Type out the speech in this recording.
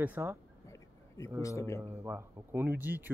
Ça. Il pousse très bien. Voilà. Donc on nous dit que